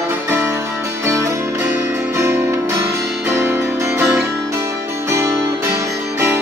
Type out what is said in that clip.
(no speech)